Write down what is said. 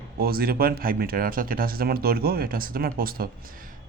ও 0.5 metre, অর্থাৎ এটা হচ্ছে তোমার দৈর্ঘ্য, এটা হচ্ছে তোমার প্রস্থ।